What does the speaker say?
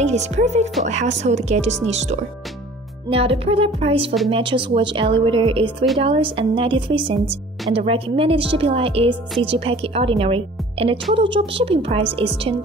It is perfect for a household gadgets niche store. Now the product price for the Metros Watch Elevator is $3.93, and the recommended shipping line is CG Packet Ordinary, and the total drop shipping price is $10.